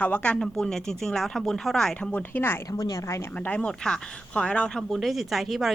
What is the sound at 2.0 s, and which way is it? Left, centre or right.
Speech, left.